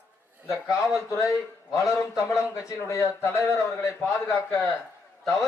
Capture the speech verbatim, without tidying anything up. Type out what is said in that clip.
இந்த காவல்துறை வளரும் தமிழகம் கட்சியினுடைய தலைவர் அவர்களை பாதுகாக்க தவறு.